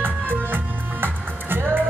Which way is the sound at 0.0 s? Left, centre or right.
Right.